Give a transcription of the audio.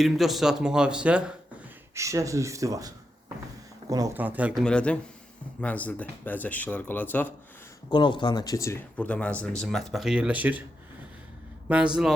24 saat mühafizə, şişə lifti var. Qonaq otağını təqdim elədim. Mənzildə bəzi əşyalar qalacaq. Qonaq otağından keçirik. Burada mənzilimizin mətbəxi yerləşir. Mənzil.